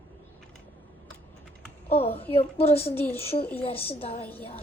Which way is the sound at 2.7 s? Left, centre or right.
Centre.